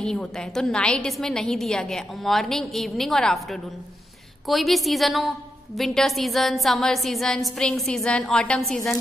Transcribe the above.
नहीं होता है, तो नाइट इसमें नहीं दिया गया। मॉर्निंग, इवनिंग और आफ्टरनून। कोई भी सीजन हो, winter season, summer season, spring season, autumn season,